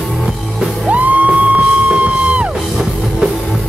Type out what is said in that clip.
(no speech)